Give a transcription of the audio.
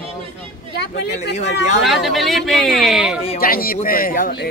Ya, Felipe, le dijo el diablo. ¡Apúrate, Felipe! Ya, Ñipe.